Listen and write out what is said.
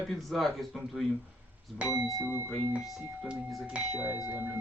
Під захистом Твоїм. Збройні сили України, всі, хто нині захищає землю.